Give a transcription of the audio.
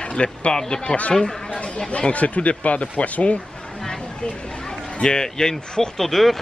Les pâtes de poisson. Donc c'est tout des pâtes de poisson. Il y a une forte odeur.